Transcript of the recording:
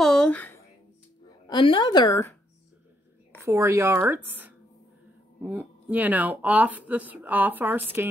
Pull another 4 yards, you know, off our skein.